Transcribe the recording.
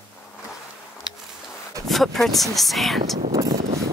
Footprints in the sand.